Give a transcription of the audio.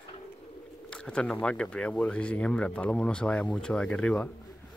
Esto es normal que el primer vuelo sí sin hembra, el palomo no se vaya mucho de aquí arriba.